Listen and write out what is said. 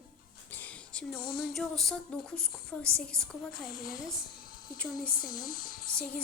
Şimdi 10. olsak 9 kupa, 8 kupa kaybederiz. Hiç onu istemiyorum. 8.